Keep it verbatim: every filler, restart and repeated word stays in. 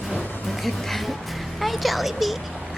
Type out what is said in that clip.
Look at that. Hi, Jollibee!